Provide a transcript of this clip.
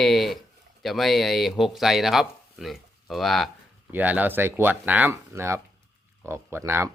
จะไม่ไอ้หกใส่นะครับนี่เพราะว่าเหยื่อเราใส่ขวดน้ำนะครับ ออกขวดน้ำ